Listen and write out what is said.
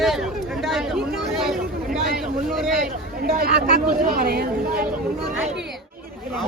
2300, 2300, 2300.